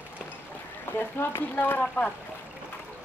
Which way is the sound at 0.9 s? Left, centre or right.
Left.